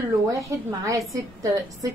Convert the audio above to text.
واحد معاه ست.